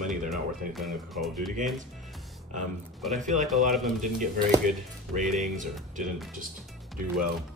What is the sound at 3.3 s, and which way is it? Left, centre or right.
Speech, centre.